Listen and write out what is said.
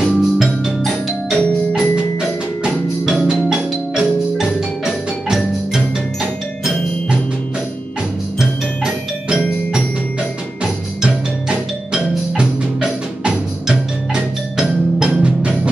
(no speech)